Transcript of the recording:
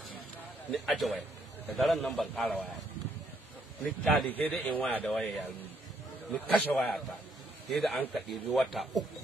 Ni aje waya. Daga ran nan ban ƙara waya. Ni ƙyale, sai dai in waya da waya yaro. Ni kashe wayata sai da an ka ɗebi wata 3.